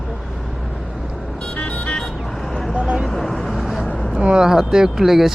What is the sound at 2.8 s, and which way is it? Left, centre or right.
Vehicle, right.